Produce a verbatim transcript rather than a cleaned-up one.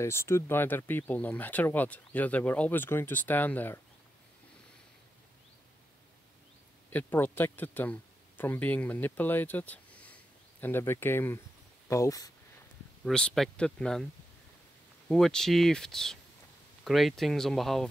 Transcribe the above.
They stood by their people no matter what. Yeah, they were always going to stand there. It protected them from being manipulated, and they became both respected men who achieved great things on behalf of